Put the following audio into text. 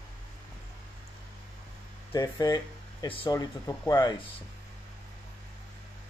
TF e solito turquoise.